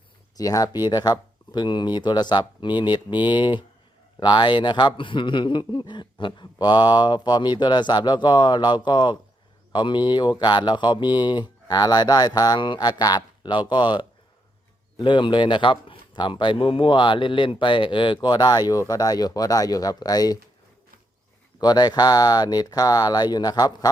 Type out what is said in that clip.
4-5 ปีนะครับเพิ่งมีโทรศัพท์มีเน็ตมี ไลน์นะครับ พอมีโทรศัพท์แล้วก็เราก็เขามีโอกาสแล้วเขามีหารายได้ทางอากาศ เราก็ เริ่มเลยนะครับทำไปมั่วๆเล่นๆไป เออ ก็ได้อยู่ก็ได้อยู่พอได้อยู่ครับไอ ก็ได้ค่าเน็ตค่าอะไรอยู่นะครับครับ